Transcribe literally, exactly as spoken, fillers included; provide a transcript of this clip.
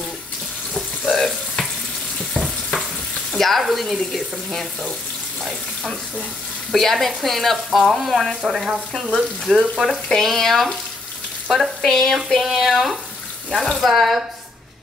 But yeah, I really need to get some hand soap. Like, honestly. But yeah, I've been cleaning up all morning so the house can look good for the fam. For the fam, fam. Y'all know the vibes.